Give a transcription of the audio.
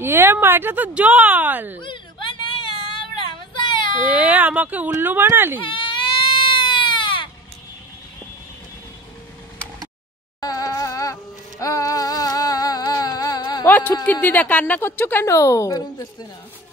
এ মা, এটা তো জল। এ আমাকে উল্লু বানালি। ও ছুটকির দিদা, কান্না করছো কেন?